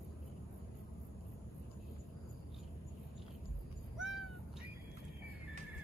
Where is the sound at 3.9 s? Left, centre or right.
Centre.